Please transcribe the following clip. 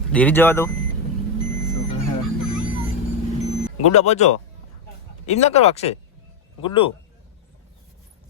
Dairy જવા દઉં. ગુડ્ડા બચો, એમ ના કરવા છે ગુડ્ડુ.